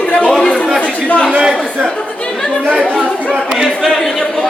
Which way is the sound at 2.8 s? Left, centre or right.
Centre.